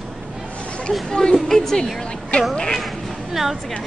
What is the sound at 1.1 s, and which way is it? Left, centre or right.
Speech, centre.